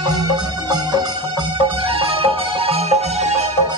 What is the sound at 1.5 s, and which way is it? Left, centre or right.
Music, centre.